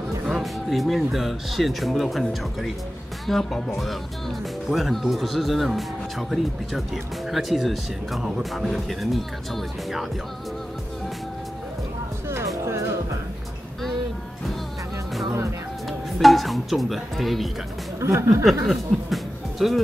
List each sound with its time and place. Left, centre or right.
0.3 s speech: centre
16.2 s speech: centre
18.0 s speech: right
18.7 s music: centre